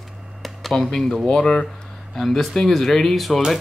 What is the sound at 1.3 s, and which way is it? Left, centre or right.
Speech, left.